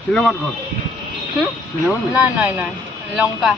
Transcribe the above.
শ্বিলঙত ঘৰ? শ্বিলঙত? নাই, নাই, নাই, লংকা।